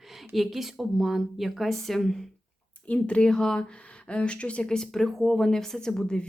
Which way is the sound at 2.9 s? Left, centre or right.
Left.